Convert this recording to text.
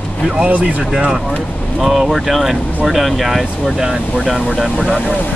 Dude, all these are down. Oh, we're done. We're done, guys. We're done. We're done. We're done. We're done.